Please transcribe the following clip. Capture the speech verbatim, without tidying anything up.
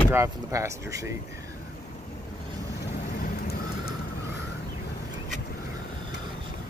Drive from the passenger seat.